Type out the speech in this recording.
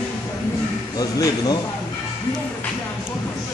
No sleep, no?